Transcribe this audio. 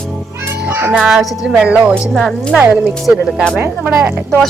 പിന്നെ ആവശ്യത്തിന് വെള്ളം ഒഴിച്ച് നന്നായി ഒന്ന് മിക്സ് ചെയ്തെടുക്കാമേ. നമ്മുടെ ദോശ.